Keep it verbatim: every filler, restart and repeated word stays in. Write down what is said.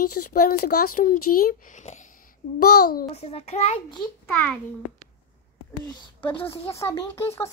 Os pandas gostam de bolo. Vocês acreditarem. Os pandas, vocês já sabiam que eles gostam.